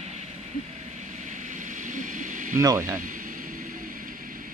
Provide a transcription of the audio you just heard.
Nổi hẳn.